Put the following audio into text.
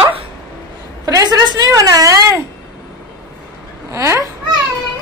Fresh व्रेश नहीं होना है? हैं?